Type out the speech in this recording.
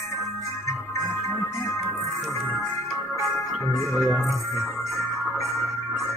Chumi ei a.